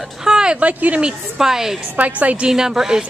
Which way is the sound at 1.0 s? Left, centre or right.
Centre.